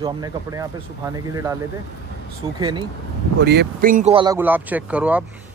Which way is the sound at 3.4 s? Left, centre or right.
Right.